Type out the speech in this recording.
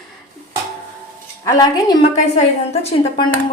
అలాగే నిమ్మకాయ సైజ్ అంతా చింతపండును.